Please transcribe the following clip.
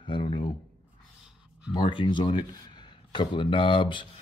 I don't know, markings on it, a couple of knobs.